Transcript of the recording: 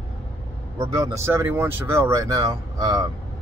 We're building a 71 Chevelle right now.